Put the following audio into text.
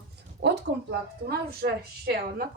От комплект. У нас вже ще одна.